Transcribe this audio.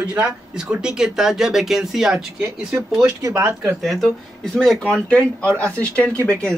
योजना स्कूटी के तहत जो वैकेंसी आ चुकी है। इसमें पोस्ट की बात करते हैं तो इसमें अकाउंटेंट और असिस्टेंट की वैकेंसी।